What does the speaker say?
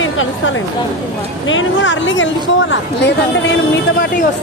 నేను కలుస్తానండి. నేను కూడా అర్లీగా వెళ్ళిపోవాలా, లేదంటే నేను మీతో పాటు వస్తాను.